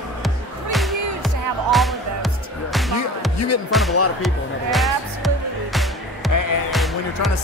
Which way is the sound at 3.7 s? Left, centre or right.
Centre.